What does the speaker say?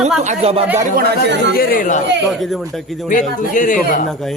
तूं जबाबदारी कोणाचेर? तुजेर येयला. तो कितें म्हणटा, कितें म्हणटा? तुजेर येयला. खबर ना काय.